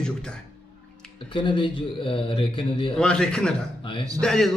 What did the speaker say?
Joogtaa. Canada, reer Canada. Waa reer Canada. Ay, sax. Da'deedu.